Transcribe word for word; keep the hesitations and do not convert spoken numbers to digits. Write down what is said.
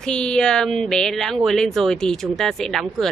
Khi bé đã ngồi lên rồi thì chúng ta sẽ đóng cửa.